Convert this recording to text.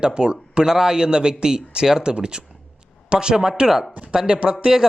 അപ്പോൾ പിണറായി എന്ന വ്യക്തി ചേർത്ത് പിടിച്ചു. പക്ഷെ മറ്റൊരാൾ തന്റെ പ്രത്യേക